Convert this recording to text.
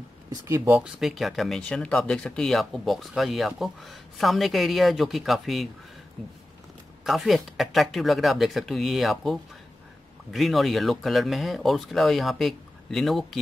इसकी बॉक्स पे क्या क्या मेंशन है। तो आप देख सकते हो ये आपको बॉक्स का ये आपको सामने का एरिया है जो कि काफ़ी अट्रैक्टिव लग रहा है। आप देख सकते हो ये आपको ग्रीन और येलो कलर में है। और उसके अलावा यहाँ पे Lenovo